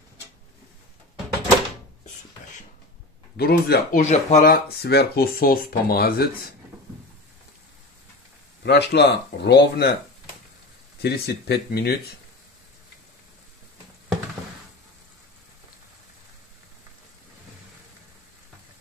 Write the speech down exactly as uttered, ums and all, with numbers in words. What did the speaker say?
Супер. Друзья, уже пора сверху соус помазать. Прошла ровно тридцать пять минут.